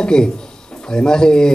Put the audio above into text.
Que además de